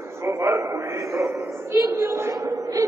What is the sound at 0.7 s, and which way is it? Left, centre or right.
Music, right.